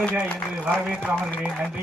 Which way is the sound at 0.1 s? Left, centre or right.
Centre.